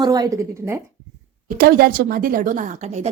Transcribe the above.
കുറവായിട്ട് കിട്ടിയിട്ടുണ്ടേ. ഇക്ക വിചാരിച്ചു മതി ലഡു ആക്കണ്ടേ. ഇത്.